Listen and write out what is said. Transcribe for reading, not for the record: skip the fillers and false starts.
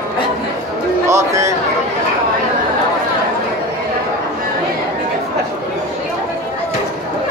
Okay.